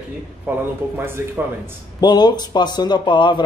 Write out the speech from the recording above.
Aqui falando um pouco mais dos equipamentos. Bom, loucos, passando a palavra.